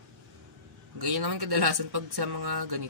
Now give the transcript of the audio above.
Ganyan naman kadalasan pag sa mga ganito.